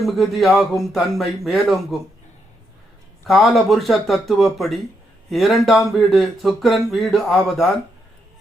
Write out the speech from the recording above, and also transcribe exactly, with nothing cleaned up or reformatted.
மிகுதியாகும் தன்மை மேலோங்கும். காலபுருஷ தத்துவப்படி இரண்டாம் வீடு சுக்கிரன் வீடு ஆவதால்.